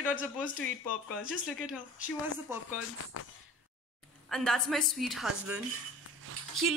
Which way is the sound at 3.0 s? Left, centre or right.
Left.